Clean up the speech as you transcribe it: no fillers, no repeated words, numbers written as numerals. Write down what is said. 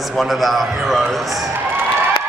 One of our heroes.